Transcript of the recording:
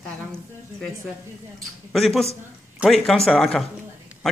Ta langue, fais ça. Vas-y, pousse. Oui, comme ça, encore.